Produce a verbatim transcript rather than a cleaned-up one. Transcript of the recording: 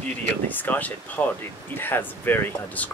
Beauty of the Skyshed pod, it, it has very uh, discreet.